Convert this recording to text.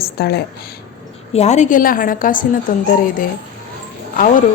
ಯಾರಿಗೆಲ್ಲ ಹಣಕಾಸಿನ ತೊಂದರೆ ಇದೆ ಅವರು.